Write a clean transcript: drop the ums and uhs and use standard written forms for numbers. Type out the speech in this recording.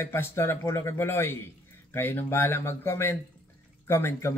Pastor Apollo Quiboloy. Kayo nang bahala mag-comment. Comment, comment.